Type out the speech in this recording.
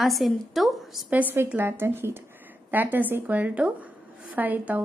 Mass into specific latent heat, that is equal to 5000.